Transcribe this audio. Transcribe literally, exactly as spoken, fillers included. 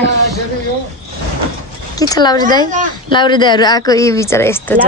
के छ लाउरे दाई? लाउरे दाईहरू आएको यी बिचरा यस्तो।